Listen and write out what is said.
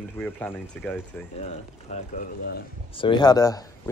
We were planning to go to. Yeah, park over there. So we had a